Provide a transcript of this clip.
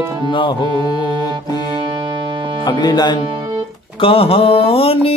न होती। अगली लाइन, कहानी।